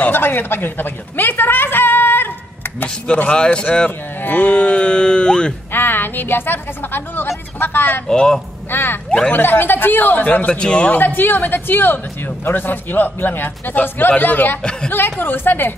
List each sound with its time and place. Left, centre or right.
0.0 s a woman's voice: left
3.1 s speech: left
4.2 s speech: left
5.7 s a woman's voice: left
8.1 s speech: centre
8.6 s speech: left
10.5 s speech: centre
10.9 s a man's voice: left
14.6 s speech: centre
14.9 s speech: left